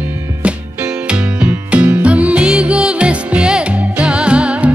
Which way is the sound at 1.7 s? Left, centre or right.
Right.